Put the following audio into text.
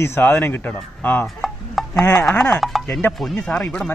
ഈ സാധനം കിട്ടണം. ആ ആണ് എന്റെ പൊന്ന് സാറേ, ഇവിടെ.